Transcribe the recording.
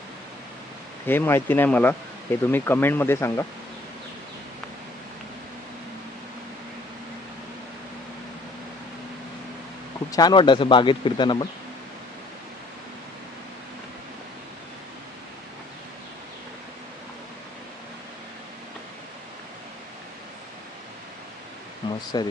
हे माहिती नाही मला, हे तुम्ही कमेंटमध्ये सांगा. खूप छान वाटतं असं बागेत फिरताना पण. मस्त आहे.